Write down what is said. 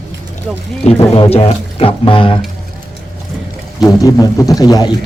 ที่พวกเราจะกลับมา อยู่ที่เมืองพุทธคยาอีก